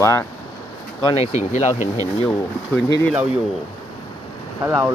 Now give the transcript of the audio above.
ว่า ก็ในสิ่งที่เราเห็นอยู่ พื้นที่ที่เราอยู่ ถ้าเรา